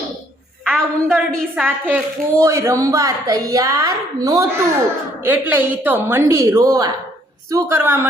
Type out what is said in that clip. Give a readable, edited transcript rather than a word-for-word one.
આ ઉંદરડી સાથે કોઈ રમવા તૈયાર નહોતું, એટલે એ તો મંડી રોવા. શું કરવા?